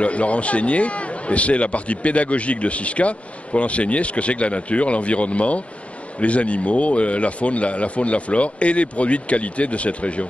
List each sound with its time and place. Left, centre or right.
0.0 s a man's voice: left